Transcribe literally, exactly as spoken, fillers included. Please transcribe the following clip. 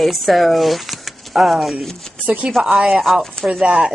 So, um, so keep an eye out for that.